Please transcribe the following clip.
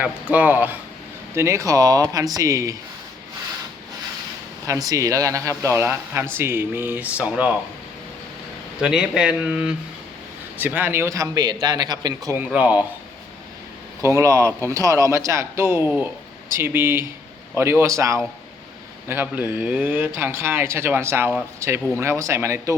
ครับก็ ตัวนี้ขอ1,400 1,400แล้วกันนะครับ ดอกละ1,400มี 2 ดอก ตัวนี้เป็น 15 นิ้วทำเบสได้นะครับ เป็นโครงหล่อ โครงหล่อผมถอดออกมาจากตู้ TB Audio Sound นะครับ หรือทางค่ายชัชวานซาวชัยภูมินะครับก็ใส่มาในตู้